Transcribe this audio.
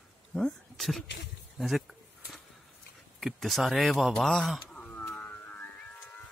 हाँ? चल, ऐसे कितने सारे है बाबा।